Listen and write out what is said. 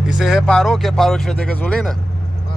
E você reparou que parou de feder gasolina?